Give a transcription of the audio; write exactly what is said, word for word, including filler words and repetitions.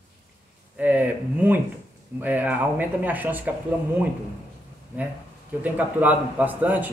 É, muito, é, aumenta a minha chance de captura muito, né? Que eu tenho capturado bastante.